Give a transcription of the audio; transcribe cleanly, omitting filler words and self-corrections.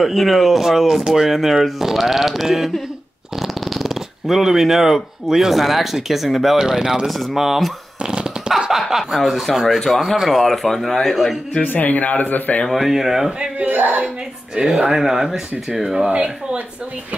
You know, our little boy in there is just laughing. Little do we know, Leo's not actually kissing the belly right now. This is Mom. I was just telling Rachel, I'm having a lot of fun tonight, just hanging out as a family, you know? I really, really missed you. I know, I missed you too a lot. I'm thankful it's the weekend.